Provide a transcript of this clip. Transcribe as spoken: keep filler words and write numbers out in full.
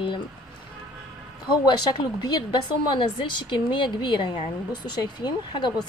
هو شكله كبير بس هو ما نزلش كمية كبيرة يعني. بصوا شايفين حاجة بسيطة.